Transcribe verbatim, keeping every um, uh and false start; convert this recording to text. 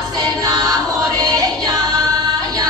Се на горе я, я.